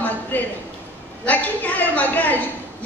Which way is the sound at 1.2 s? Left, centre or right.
Centre.